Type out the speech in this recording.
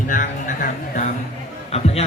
นั่งนะครับ ตามอัธยา